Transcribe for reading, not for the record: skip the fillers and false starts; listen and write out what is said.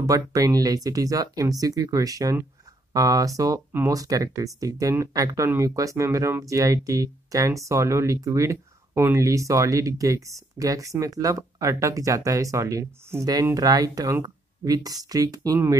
But painless. It is a MCQ question, so most characteristic. Then act on mucous membrane of GIT, can swallow liquid only, solid gags. Gags मतलब अटक जाता है solid. Then dry tongue with streak in.